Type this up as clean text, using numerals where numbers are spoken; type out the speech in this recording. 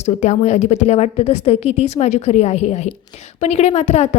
त्यामुळे अधिपतीला वाटत असतं की तीच माझी खरी आहे. पण इकडे मात्र आता.